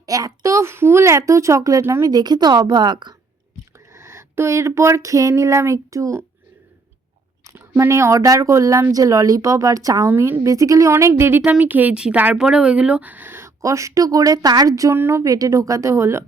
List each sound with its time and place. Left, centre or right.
0.0 s speech: right
2.0 s a woman's voice: right
3.9 s speech: right
7.8 s speech: right
10.1 s speech: right
11.1 s speech: right
14.9 s speech: right
15.2 s speech: right